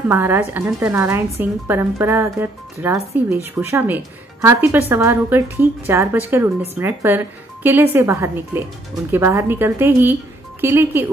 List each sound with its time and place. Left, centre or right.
0.1 s speech: centre